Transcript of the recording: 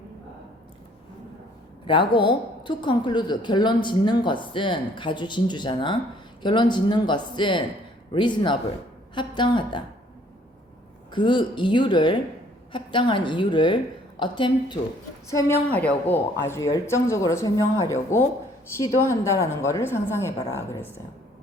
라고 to conclude 결론 짓는 것은, 가주 진주잖아. 결론 짓는 것은 reasonable 합당하다. 그 이유를, 합당한 이유를 attempt to 설명하려고, 아주 열정적으로 설명하려고 시도한다라는 거를 상상해봐라 그랬어요.